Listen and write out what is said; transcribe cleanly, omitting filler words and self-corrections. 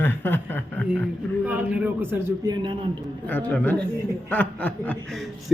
ఈ గురువు గారు ఉన్నారు, ఒకసారి చూపియండి అని అంటున్నారు. అట్లనా?